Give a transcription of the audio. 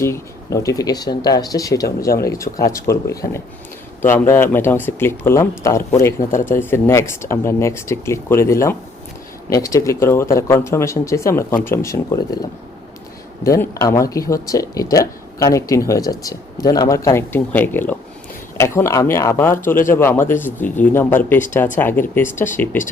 নোটিফিকেশানটা আসছে সেটা অনুযায়ী আমরা কিছু কাজ করব এখানে। তো আমরা মেটামাস্কে ক্লিক করলাম, তারপরে এখানে তারা চাইছে নেক্সট, আমরা নেক্সটে ক্লিক করে দিলাম। নেক্সটে ক্লিক করার পর তারা কনফার্মেশন চাইছে, আমরা কনফার্মেশন করে দিলাম। দেন আমার কি হচ্ছে, এটা কানেক্টিং হয়ে যাচ্ছে। দেন আমার কানেক্টিং হয়ে গেল। এখন আমি আবার চলে যাব আমাদের যে 2 নাম্বার পেজটা আছে, আগের পেজটা, সেই পেজটা।